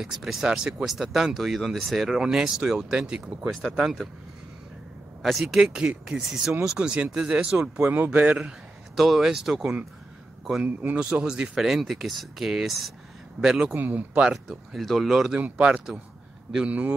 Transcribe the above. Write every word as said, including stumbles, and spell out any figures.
Expresarse cuesta tanto y donde ser honesto y auténtico cuesta tanto. Así que, que, que si somos conscientes de eso, podemos ver todo esto con, con unos ojos diferentes, que es, que es verlo como un parto, el dolor de un parto, de un nuevo.